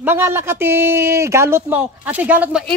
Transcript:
Mangalaka ti galotmo. Ati galotmo,